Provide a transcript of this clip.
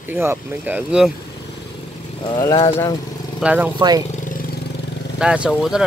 Tích hợp với cả gương, la răng phay, đa chấu rất là.